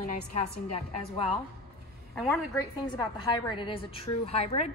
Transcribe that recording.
Nice casting deck as well. And one of the great things about the hybrid, it is a true hybrid.